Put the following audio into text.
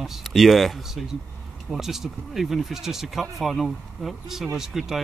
Yeah. This season, or even if it's just a cup final, it's always a good day.